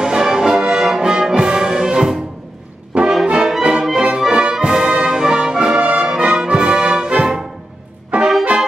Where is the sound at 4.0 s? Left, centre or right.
Right.